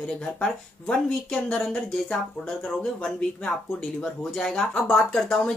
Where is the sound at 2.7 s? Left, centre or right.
Centre.